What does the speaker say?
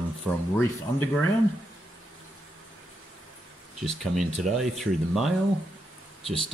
From Reef Underground. Just come in today through the mail. Just